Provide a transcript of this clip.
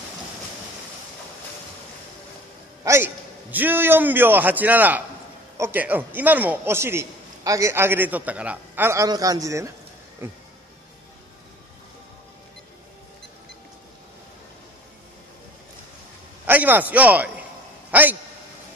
はい、14秒87。オッケー。うん、今のもお尻上げれとったから、あの感じでな。うん。はい、いきます。よーい。はい。